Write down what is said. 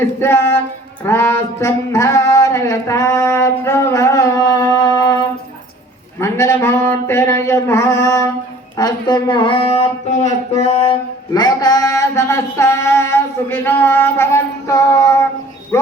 రాష్ట్రం ధారయతాం ధ్రువం. మంగళముహూర్తేనయమో అస్తు ముహూర్తమస్తు. లోకా సమస్తా సుఖినో భవంతు.